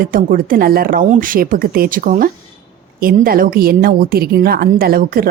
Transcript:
அழுத்தம் கொடுத்து நல்லா ரவுண்ட் ஷேப்புக்கு தேய்ச்சிக்கோங்க. எந்த அளவுக்கு எண்ணெய் ஊற்றிருக்கீங்களோ அந்த அளவுக்கு.